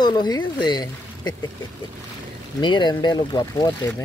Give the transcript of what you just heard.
Los hice. Miren, ve los guapotes, ve.